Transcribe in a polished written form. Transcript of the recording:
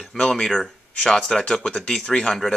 Millimeter shots that I took with the D300.